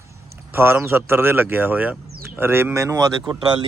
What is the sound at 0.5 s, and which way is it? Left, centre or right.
Speech, right.